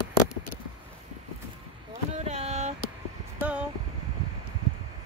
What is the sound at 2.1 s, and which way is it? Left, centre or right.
Vehicle, right.